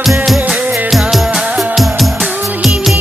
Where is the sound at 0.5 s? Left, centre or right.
Right.